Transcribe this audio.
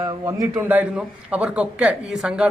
വന്നിട്ടുണ്ടായിരുന്നു. അവർക്കൊക്കെ ഈ സംഘാടക